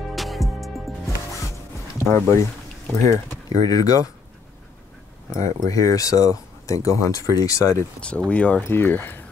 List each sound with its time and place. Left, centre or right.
0.1 s music: centre
2.0 s speech: left
3.1 s speech: left
5.4 s speech: left
8.0 s speech: centre
8.6 s speech: left